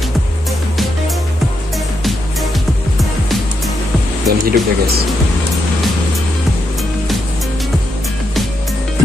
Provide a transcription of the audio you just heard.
Dan hidup ya guys.